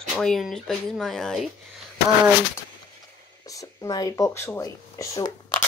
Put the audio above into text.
Not even as big as my eye, and my Boxlight. So.